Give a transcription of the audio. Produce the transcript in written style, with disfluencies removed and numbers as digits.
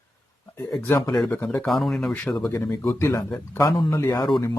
example ಹೇಳ್ಬೇಕಂದ್ರೆ, ಕಾನೂನಿನ ವಿಷಯದ ಬಗ್ಗೆ ನಿಮಗೆ ಗೊತ್ತಿಲ್ಲ ಅಂದ್ರೆ ಕಾನೂನಿನಲ್ಲಿ ಯಾರು ನಿಮ್ಮ